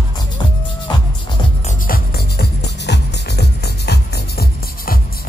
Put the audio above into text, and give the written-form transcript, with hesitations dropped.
(no speech)